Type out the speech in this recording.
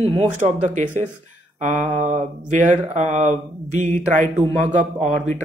Most of the cases where we try to mug up or we